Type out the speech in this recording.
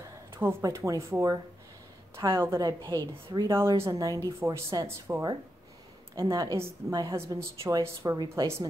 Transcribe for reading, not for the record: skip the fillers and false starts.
12 by 24 tile that I paid $3.94 for, and that is my husband's choice for replacement.